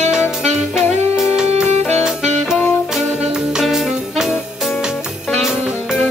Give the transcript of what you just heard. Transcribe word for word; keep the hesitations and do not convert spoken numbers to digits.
(no speech)